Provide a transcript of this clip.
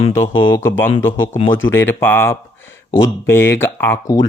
বন্ধ হোক, বন্ধ হোক মজুরের পাপ, উদ্বেগ আকুল।